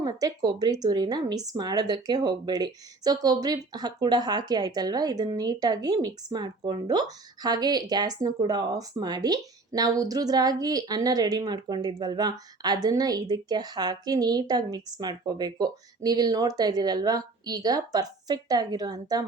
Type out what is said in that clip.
ಮತ್ತು ಕೊಬ್ಬರಿ ತುರಿನ ಮಿಸ್ ಮಾಡೋದಕ್ಕೆ ಹೋಗಬೇಡಿ. ಸೊ ಕೊಬ್ಬರಿ ಕೂಡ ಹಾಕಿ ಆಯ್ತಲ್ವ, ಇದನ್ನು ನೀಟಾಗಿ ಮಿಕ್ಸ್ ಮಾಡಿಕೊಂಡು ಹಾಗೆ ಗ್ಯಾಸ್ನ ಕೂಡ ಆಫ್ ಮಾಡಿ ನಾವು ಉದ್ರುದ್ರಾಗಿ ಅನ್ನ ರೆಡಿ ಮಾಡ್ಕೊಂಡಿದ್ವಲ್ವ, ಅದನ್ನು ಇದಕ್ಕೆ ಹಾಕಿ ನೀಟಾಗಿ ಮಿಕ್ಸ್ ಮಾಡ್ಕೋಬೇಕು. ನೀವಿಲ್ಲಿ ನೋಡ್ತಾ ಇದ್ದೀರಲ್ವ, ಈಗ ಪರ್ಫೆಕ್ಟ್ ಆಗಿರುವಂಥ.